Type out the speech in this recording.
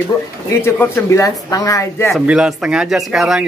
Ini cukup 9,5 aja. 9,5 aja sekarang.